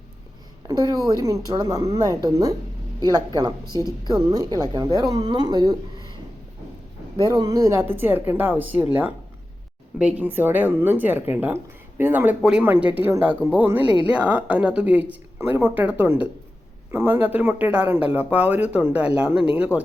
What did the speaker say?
എന്നിട്ടൊരു മിനിറ്റോളം നന്നായിട്ടൊന്ന് ഇളക്കണം, ശരിക്കൊന്ന് ഇളക്കണം. വേറെ ഒന്നും ഇതിനകത്ത് ചേർക്കേണ്ട ആവശ്യമില്ല. ബേക്കിംഗ് സോഡ ഒന്നും ചേർക്കേണ്ട. പിന്നെ നമ്മളിപ്പോൾ ഈ മൺചട്ടിയിൽ ഉണ്ടാക്കുമ്പോൾ ഒന്നില്ലെങ്കിൽ അതിനകത്ത് ഉപയോഗിച്ച് ഒരു മുട്ടയുടെ തൊണ്ട്, നമ്മൾ അതിനകത്തൊരു മുട്ട ഇടാറുണ്ടല്ലോ, അപ്പോൾ ആ ഒരു തൊണ്ട് അല്ലാന്നുണ്ടെങ്കിൽ കുറച്ച്.